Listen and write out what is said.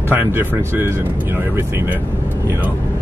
Time differences and, you know, everything that, you know.